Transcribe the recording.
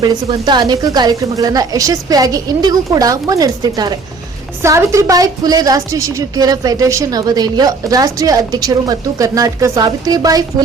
ಬೆಳೆಸುವಂತಹ ಅನೇಕ ಕಾರ್ಯಕ್ರಮಗಳನ್ನು ಯಶಸ್ವಿಯಾಗಿ ಇಂದಿಗೂ ಕೂಡ ಮುನ್ನಡೆಸುತ್ತಿದ್ದಾರೆ. ಸಾವಿತ್ರಿಬಾಯಿ ಫುಲೆ ರಾಷ್ಟ್ರೀಯ ಶಿಕ್ಷಕಿಯರ ಫೆಡರೇಷನ್ ನವದೆಹಲಿಯ ರಾಷ್ಟ್ರೀಯ ಅಧ್ಯಕ್ಷರು ಮತ್ತು ಕರ್ನಾಟಕ ಸಾವಿತ್ರಿಬಾಯಿ ಫುಲೆ.